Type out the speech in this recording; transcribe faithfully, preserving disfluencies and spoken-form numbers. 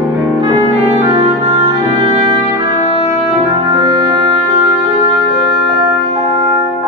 (no speech)